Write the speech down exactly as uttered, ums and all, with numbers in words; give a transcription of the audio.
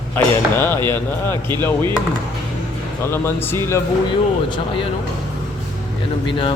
Ayan na, ayan na, kilawin. Kalamansi, labuyo, tsaka yan oh. Yan ang binab.